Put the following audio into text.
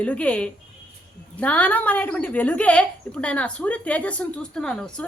వెలుగే, జ్ఞానం అనేటువంటి వెలుగే. ఇప్పుడు నేను ఆ సూర్య తేజస్సును చూస్తున్నాను.